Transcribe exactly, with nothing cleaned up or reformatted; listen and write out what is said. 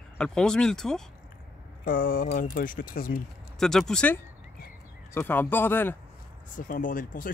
Elle prend onze mille tours. Euh, elle va jusque treize mille. T'as déjà poussé? Ça va faire un bordel. Ça fait un bordel. Pour ça,